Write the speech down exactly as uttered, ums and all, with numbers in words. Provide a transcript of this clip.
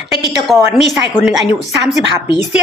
แต่กิจกรมีชายคนหนึ่งอายุ สามสิบห้า ปีเสีย